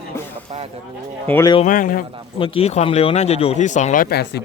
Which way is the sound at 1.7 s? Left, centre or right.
Left.